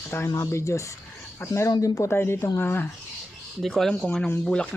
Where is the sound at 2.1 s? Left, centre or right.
Left.